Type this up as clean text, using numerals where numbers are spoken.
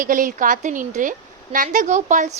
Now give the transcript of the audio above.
களில் காத்து நின்று நந்தகோபால்.